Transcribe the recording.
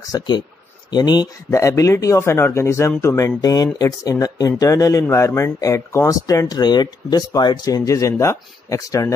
सके। यानी the ability of an organism to maintain its internal environment at constant rate despite changes in the external।